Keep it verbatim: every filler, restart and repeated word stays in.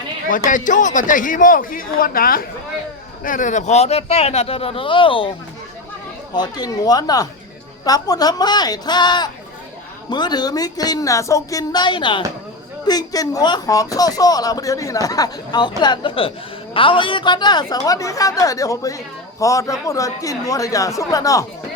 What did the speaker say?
บ่ใจจุบ่ใจขี้โม้ขี้อวดนะ เนี่ยเดี๋ยวพอได้แต่นะเดี๋ยวเดี๋ยวพอกินหงวนนะ ตับปุ่นทำไมถ้า มือถือมีกินนะส่งกินได้นะ ปิ้งกินหัวหอมโซ่โซ่เราเดี๋ยวนี้นะเอาละเด้อเอาอีกก่อนเด้อสวัสดีครับเด้อเดี๋ยวผมไปพอจะพูดว่ากินหัวทะยาสุกแล้วเนาะ